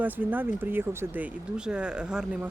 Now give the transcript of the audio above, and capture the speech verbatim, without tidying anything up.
Війна, він приїхав сюди і дуже гарним.